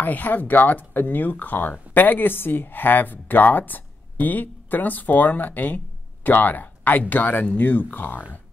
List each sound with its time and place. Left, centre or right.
0.0 s speech: left